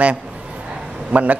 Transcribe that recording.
Em mình đã.